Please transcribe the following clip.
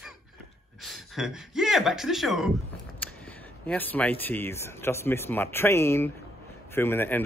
Yeah, back to the show. Yes, mateys, just missed my train. Filming the end.